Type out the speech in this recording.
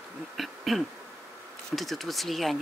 Вот это вот слияние.